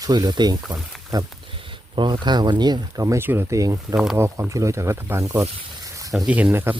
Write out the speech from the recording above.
ช่วยเหลือตัวเองก่อนครับ เพราะถ้าวันนี้เราไม่ช่วยเหลือตัวเอง เรารอความช่วยเหลือจากรัฐบาลก็ อย่างที่เห็นนะครับ